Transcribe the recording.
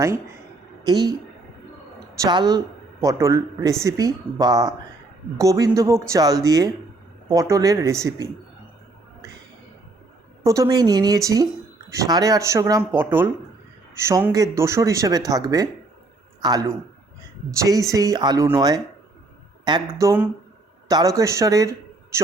এই চাল পটল রেসিপি বা গোবিন্দভোগ চাল দিয়ে পটলের রেসিপি। প্রথমেই নিয়ে নিয়েছি 850 গ্রাম পটল, সঙ্গে দোসর হিসেবে থাকবে আলু। যেই সেই আলু নয়, একদম তারকেশ্বরের।